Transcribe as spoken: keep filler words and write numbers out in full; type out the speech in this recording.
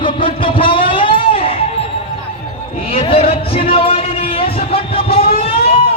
కొట్టు పోవాలి, ఎదురొచ్చిన వాడిని వేసుకుంటూ పోవాలి.